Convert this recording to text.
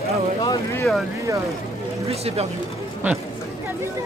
Ah ouais. Non, lui c'est perdu.